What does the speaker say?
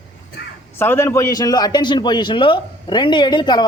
Southern పొజిషన్లో, attention పొజిషన్లో రెండు ఏడీలు కలవాలి.